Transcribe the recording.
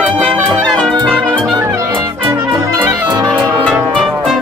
(no speech)